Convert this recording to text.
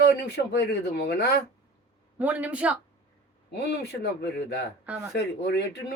நிமிஷம் போயிருக்குது மகனா? 3 நிமிஷம். 3 நிமிஷம் தான் போயிருக்குதா? ஆமா. சரி, ஒரு 8.